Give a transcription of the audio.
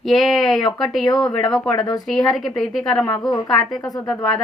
ఏ ఒక్కటియు విడవకూడదు. శ్రీహరికి ప్రీతికరమగు కార్తీక శుద్ధ.